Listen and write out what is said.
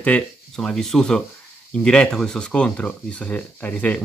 Te, insomma, hai vissuto in diretta questo scontro, visto che eri te.